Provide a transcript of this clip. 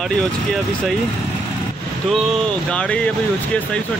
गाड़ी हो चुकी है अभी सही, तो गाड़ी अभी हो चुकी है सही, उसमें।